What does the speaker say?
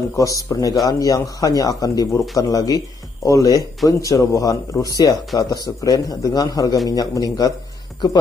Kos perniagaan yang hanya akan diburukkan lagi oleh pencerobohan Rusia ke atas Ukraine dengan harga minyak meningkat.